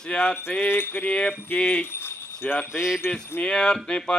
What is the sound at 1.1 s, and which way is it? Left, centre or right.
Mantra, centre.